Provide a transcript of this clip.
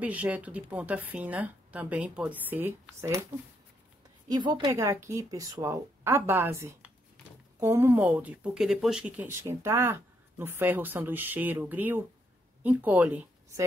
Objeto de ponta fina também pode ser, certo? E vou pegar aqui, pessoal, a base como molde, porque depois que esquentar no ferro sanduicheiro, grill, encolhe, certo?